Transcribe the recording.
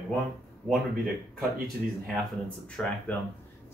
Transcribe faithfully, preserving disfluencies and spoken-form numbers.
One, one would be to cut each of these in half and then subtract them.